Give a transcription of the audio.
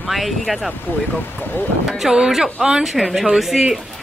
咪，依家就背個稿，做足安全措施。